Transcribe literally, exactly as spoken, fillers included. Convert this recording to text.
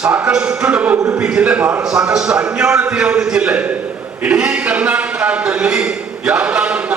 ಸಾಕಷ್ಟು ನಮ್ಮ ಉಡುಪಿ ಜಿಲ್ಲೆ ಬಹಳ ಸಾಕಷ್ಟು ಅನ್ಯೋನ್ಯತೆಯ ಒಂದು ಜಿಲ್ಲೆ. ಇಡೀ ಕರ್ನಾಟಕ ರಾಜ್ಯದಲ್ಲಿ ಯಾವ್ದಾದ್ರು.